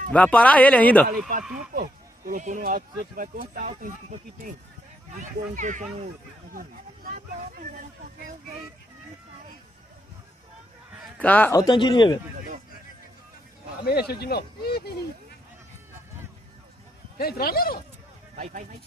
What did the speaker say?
Vai parar ele ainda. Falei pra tu, pô. Colocou no alto, os outros vai cortar. O tanto de culpa que tem. Ficou encostando no outro. Tá bom, mas era só pra eu ver. Cara, olha o tanto de nível. Mexa de novo. Quer entrar, meu? Vai, vai, vai.